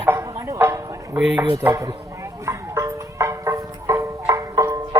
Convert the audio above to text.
वेळ होतो आपण.